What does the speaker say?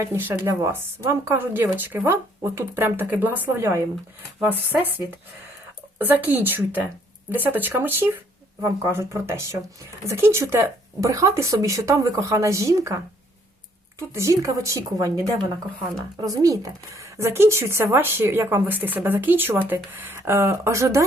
Для вас. Вам кажуть, дівчатки, вам, отут прям таки благословляємо вас Всесвіт. Закінчуйте. Десяточка мечів вам кажуть про те, що закінчуйте брехати собі, що там ви кохана жінка. Тут жінка в очікуванні, де вона кохана, розумієте? Закінчуються ваші, як вам вести себе, закінчувати ожидання.